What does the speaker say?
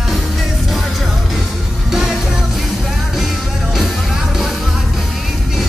This wardrobe is that it tells you very little about what lies beneath.